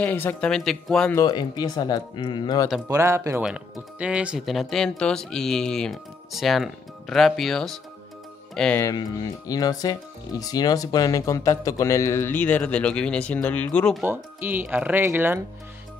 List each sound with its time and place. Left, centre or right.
0.0 s speech: centre
1.2 s speech: centre
2.9 s speech: centre
14.0 s speech: centre